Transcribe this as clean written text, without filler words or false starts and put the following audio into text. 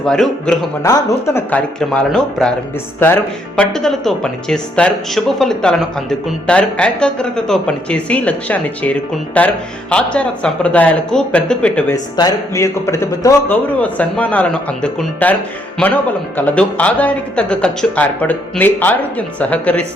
వారు గృహమున నూతన కార్యక్రమాలను ప్రారంభిస్తారు. పట్టుదలతో పనిచేస్తారు. శుభ ఫలితాలను అందుకుంటారు. ఏకాగ్రతతో పనిచేసి లక్ష్యాన్ని చేరుకుంటారు. ఆచార సంప్రదాయాలకు పెద్దపీట వేస్తారు. మీ యొక్క ప్రతిభతో గౌరవ సన్మానాలను అందుకుంటారు. మనోబలం కలదు. ఆదాయానికి తగ్గ ఖర్చు ఏర్పడుతుంది. ఆరోగ్యం సహకరిస్తుంది.